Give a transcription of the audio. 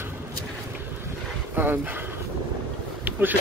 And this is